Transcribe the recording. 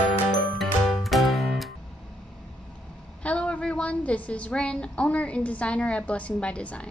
Hello everyone, this is Rin, owner and designer at Blessing by Design.